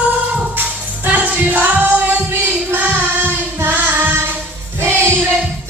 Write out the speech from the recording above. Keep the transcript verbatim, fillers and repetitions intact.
That you always be mine, mine, baby.